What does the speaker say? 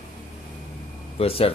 Beserta.